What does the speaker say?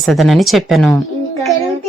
చేసెదనని చెప్పెను. ఇంకను.